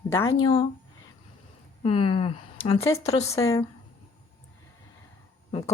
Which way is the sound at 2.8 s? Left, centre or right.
Centre.